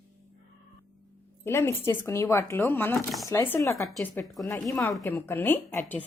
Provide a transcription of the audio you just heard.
ఇలా మిక్స్ చేసుకుని ఈ వాటిలో మనం స్లైసుల్లా కట్ చేసి పెట్టుకున్న ఈ మామిడికాయ ముక్కల్ని యాడ్ చేసి.